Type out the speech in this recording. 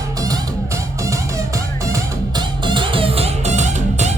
(no speech)